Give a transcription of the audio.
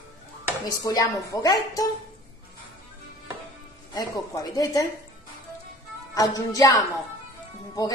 Mescoliamo un pochetto. Ecco qua, vedete? Aggiungiamo un pochetto.